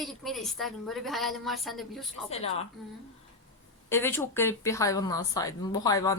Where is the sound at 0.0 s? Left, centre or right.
Centre.